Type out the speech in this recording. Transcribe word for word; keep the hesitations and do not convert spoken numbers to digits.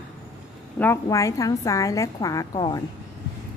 ล็อกไว้ทั้งซ้ายและขวาก่อน